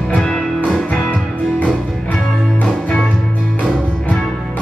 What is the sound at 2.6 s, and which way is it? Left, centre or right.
Music, centre.